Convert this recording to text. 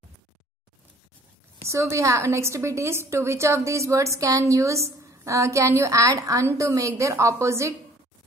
So we have next bit is, to which of these words can you add un to make their opposite?